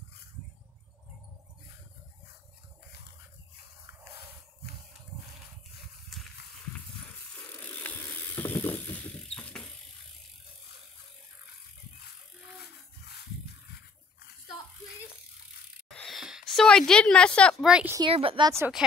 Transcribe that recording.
Stop, please. So I did mess up right here, but that's okay.